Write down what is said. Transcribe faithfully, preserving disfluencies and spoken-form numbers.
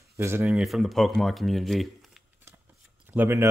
Visiting me from the Pokemon community. Let me know.